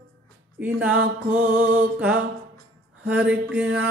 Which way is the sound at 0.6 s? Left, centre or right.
Centre.